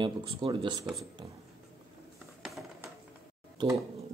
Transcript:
आप इसको एडजस्ट कर सकते हैं। तो।